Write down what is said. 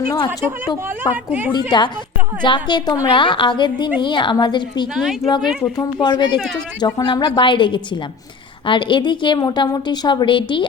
আর ছোট্ট পাক্কু বুড়িটা, যাকে তোমরা আগের দিনই আমাদের পিকনিক ব্লগের প্রথম পর্বে দেখেছো যখন আমরা বাইরে গেছিলাম। আর এদিকে মোটামুটি সব রেডি।